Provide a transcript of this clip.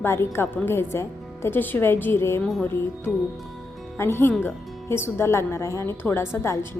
बारीक कापून घ्यायचा आहे. त्याच्याशिवाय जिरे, मोहरी, तूप आणि हिंग हे सुद्धा लागणार आहे आणि थोडासा दालचिनी.